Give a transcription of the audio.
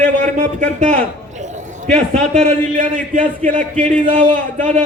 Warm up करता त्या सातारा जिल्ह्याने इतिहास केला. केडी जाधव.